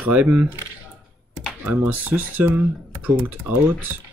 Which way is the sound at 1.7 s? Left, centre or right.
Right.